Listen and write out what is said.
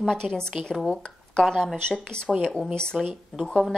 Materinských rúk vkladáme všetky svoje úmysly, duchovné.